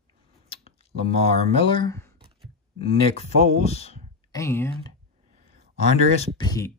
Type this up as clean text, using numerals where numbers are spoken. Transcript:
Lamar Miller, Nick Foles, and Andrus Peat.